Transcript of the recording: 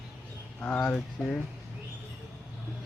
আর হচ্ছে।